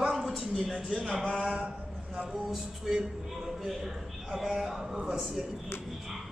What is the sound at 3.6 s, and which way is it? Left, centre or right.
A man's voice, centre.